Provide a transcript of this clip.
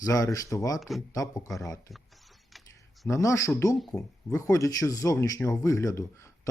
Заарештувати та покарати. На нашу думку, виходячи з зовнішнього вигляду та